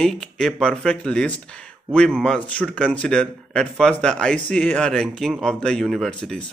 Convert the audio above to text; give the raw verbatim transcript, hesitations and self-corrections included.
Make a perfect list, we must should consider at first the I C A R ranking of the universities.